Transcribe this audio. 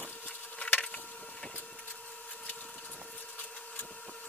(no speech)